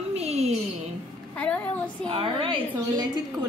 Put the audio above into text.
Yummy. I don't ever see. All right, so we let it cool.